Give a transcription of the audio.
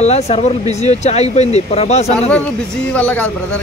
సర్వర్లు బిజీ వచ్చి ఆగిపోయింది. ప్రభాస్ సర్వర్ బిజీ వల్ల కాదు బ్రదర్.